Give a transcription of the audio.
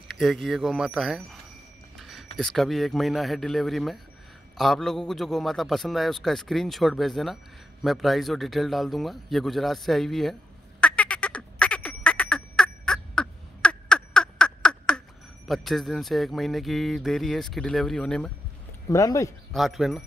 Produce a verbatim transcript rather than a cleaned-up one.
एक ये गौ माता है, इसका भी एक महीना है डिलीवरी में। आप लोगों को जो गौ माता पसंद आए उसका स्क्रीनशॉट भेज देना, मैं प्राइस और डिटेल डाल दूंगा। ये गुजरात से आई हुई है, पच्चीस दिन से एक महीने की देरी है इसकी डिलीवरी होने में। इमरान भाई हाथ पहनना।